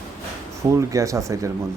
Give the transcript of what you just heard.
ফুল gas আছে এটার মধ্যে।